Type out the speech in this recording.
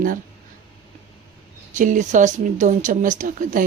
Chilli sauce मी 2 चम्मच टाकत आहे.